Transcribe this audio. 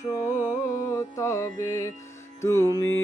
তবে তুমি।